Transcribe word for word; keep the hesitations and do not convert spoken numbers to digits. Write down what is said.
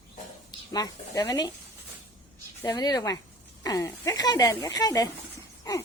มาเดินมานี่ เดินมานี่ลงมาอ่าค่อยๆเดินค่อยๆเดิน